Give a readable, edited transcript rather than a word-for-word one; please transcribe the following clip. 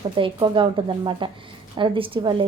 కొంత ఎక్కువగా ఉంటుందన్నమాట. నరదిష్టి వల్ల.